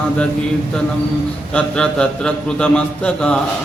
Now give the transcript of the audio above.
కీర్తనం తత్ర తత్ర కృతమస్తకా.